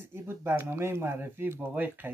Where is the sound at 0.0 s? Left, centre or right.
Right.